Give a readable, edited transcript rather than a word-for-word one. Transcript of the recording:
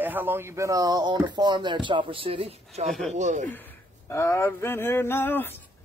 How long you been on the farm there, Chopper City? Chopping wood. I've been here now.